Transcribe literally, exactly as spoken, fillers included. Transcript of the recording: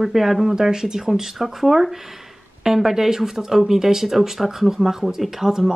B H doen, want daar zit hij gewoon te strak voor. En bij deze hoeft dat ook niet. Deze zit ook strak genoeg, maar goed, ik had hem al.